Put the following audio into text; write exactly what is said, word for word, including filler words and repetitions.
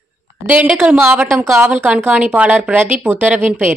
திண்டுக்கல் மாவட்டம் காவல் கண்காணிப்பாளர் பிரதீப் உத்தரவின் பேரில்.